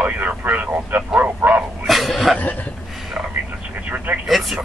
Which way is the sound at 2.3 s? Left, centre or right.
Left.